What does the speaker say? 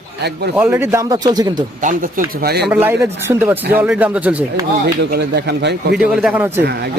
একবার। অলরেডি দাম দর চলছে কিন্তু। দামটা চলছে ভাই। আমরা লাইভে শুনতে পাচ্ছি যে অলরেডি দাম দর চলছে। ভিডিও কলে দেখান ভাই। ভিডিও কলে দেখানো হচ্ছে। হ্যাঁ।